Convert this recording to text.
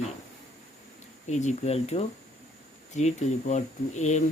Is equal to 3 to the power 2m.